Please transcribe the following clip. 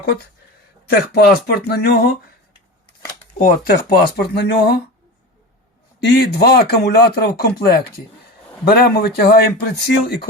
От техпаспорт на нього. О, техпаспорт на нього. І два акумулятора в комплекті. Беремо, витягаємо приціл і.